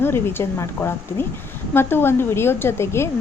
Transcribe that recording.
Revision ಮಾಡ್ಕೊಳಕ್ತೀನಿ. ಮತ್ತು ಒಂದು video ಜೊತೆಗೆ.